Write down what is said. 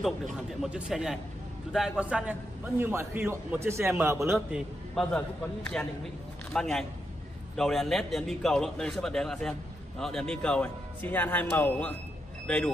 Tục để hoàn thiện một chiếc xe như này. Chúng ta hãy quan sát nhé, vẫn như mọi khi một chiếc xe M Plus thì bao giờ cũng có những đèn định vị ban ngày, đầu đèn led, đèn bi cầu luôn. Đây sẽ bật đèn lại xem. Đó, đèn bi cầu này, xi nhan hai màu đúng không ạ? Đầy đủ.